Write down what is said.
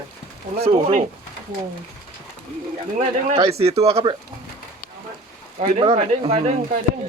สู้สู้ ดึงเลยดึงเลย ไก่สี่ตัวครับเนี่ย กินมาแล้ว ดึงไปดึงไปดึง.